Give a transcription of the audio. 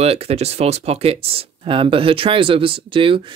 Work, they're just false pockets. But her trousers do.